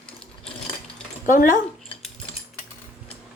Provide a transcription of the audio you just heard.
Kaon lang.